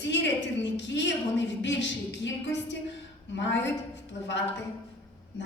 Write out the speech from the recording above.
Ці рятівники, вони в більшій кількості мають впливати.